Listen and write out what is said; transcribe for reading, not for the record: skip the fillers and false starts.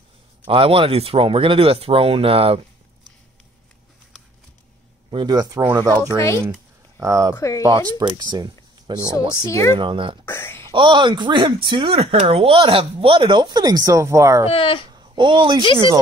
I want to do Throne. We're going to do a Throne. We're going to do a Throne of Eldraine box break soon. If anyone wants to get in on that. Oh, and Grim Tutor! What an opening so far! Holy This is